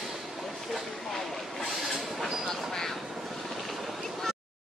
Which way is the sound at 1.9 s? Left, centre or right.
Centre.